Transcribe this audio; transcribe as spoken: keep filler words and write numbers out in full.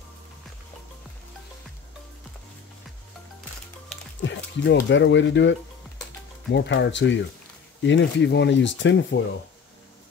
If you know a better way to do it, more power to you. Even if you want to use tin foil.